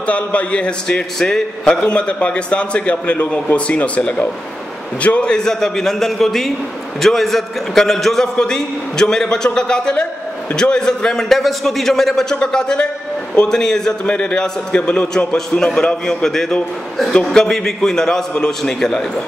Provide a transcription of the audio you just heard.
मुतालबा ये है स्टेट से, हुकूमत पाकिस्तान से कि अपने लोगों को सीनों से लगाओ। जो इज्जत अभिनंदन को दी, जो इज्जत कर्नल जोसेफ को दी जो मेरे बच्चों का कातिल है, जो इज्जत रेमंड डेविस को दी जो मेरे बच्चों का कातिल है, उतनी इज्जत मेरे रियासत के बलोचों, पश्तूनों, बरावियों को दे दो तो कभी भी कोई नाराज बलोच नहीं कहलाएगा।